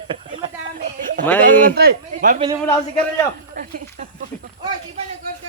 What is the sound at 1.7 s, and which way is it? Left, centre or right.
Speech, right.